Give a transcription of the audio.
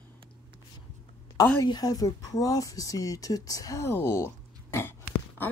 I have a prophecy to tell.